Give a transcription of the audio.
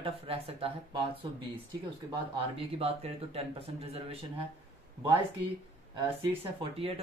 Of रह सकता है 520, ठीक है। उसके बाद आरबीए की बात करें तो 10% रिजर्वेशन है। बॉयज़ की सीट्स है 48।